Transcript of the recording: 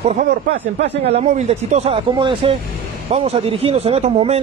Por favor, pasen, pasen a la móvil de Exitosa, acomódense. Vamos a dirigirnos en estos momentos.